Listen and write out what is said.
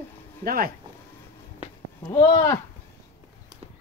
Давай. Во!